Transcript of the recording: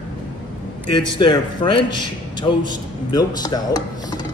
It's their French Toast Milk Stout.